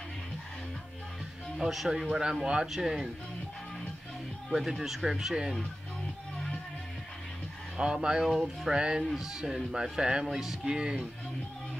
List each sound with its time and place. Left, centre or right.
1.6 s speech: centre
4.5 s speech: centre
7.7 s speech: centre
10.7 s speech: centre